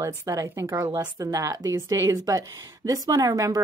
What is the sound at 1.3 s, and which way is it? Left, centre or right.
Speech, right.